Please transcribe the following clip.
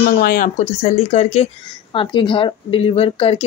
मंगवाएं, आपको तसल्ली करके आपके घर डिलीवर करके।